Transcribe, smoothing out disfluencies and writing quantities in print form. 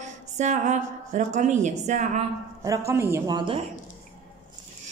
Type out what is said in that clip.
ساعة رقمية، ساعة رقمية. واضح؟